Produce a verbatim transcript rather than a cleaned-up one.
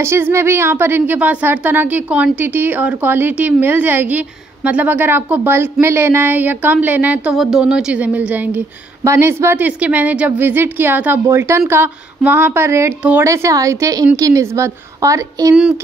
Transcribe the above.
Brushes में भी यहाँ पर इनके पास हर तरह की क्वांटिटी और क्वालिटी मिल जाएगी। मतलब अगर आपको बल्क में लेना है या कम लेना है तो वो दोनों चीज़ें मिल जाएंगी। बनिस्बत इसके मैंने जब विज़िट किया था बोल्टन का, वहाँ पर रेट थोड़े से हाई थे इनकी निस्बत, और इनकी।